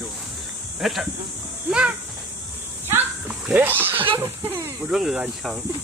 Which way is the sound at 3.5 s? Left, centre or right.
Right.